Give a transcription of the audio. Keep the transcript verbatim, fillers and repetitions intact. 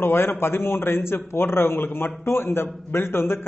உயரம் பதிமூன்றரை இன்ச்சு போடுறவங்களுக்கு மட்டும் இந்த பெல்ட் வந்து.